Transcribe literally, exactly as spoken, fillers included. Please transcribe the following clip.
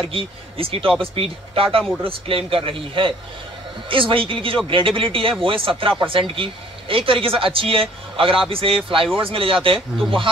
की इसकी top speed Tata Motors claim कर रही है। इस व्हीकल की जो ग्रेडेबिलिटी है वो है सत्रह परसेंट की, एक तरीके से अच्छी है। अगर आप इसे फ्लाईओवर्स में ले जाते हैं तो वहां।